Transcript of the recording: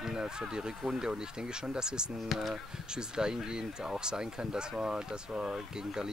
Für die Rückrunde. Und ich denke schon, dass es ein Schlüssel dahingehend auch sein kann, dass wir gegen Berlin.